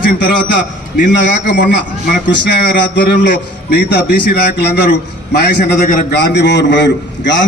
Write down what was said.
తర్వాత నిన్నగాక మొన్న మన కృష్ణయ్య గారి ఆధ్వర్యంలో మిగతా బీసీ నాయకులందరూ మహేష్ అన్న దగ్గర గాంధీ భవన్ పోయారు.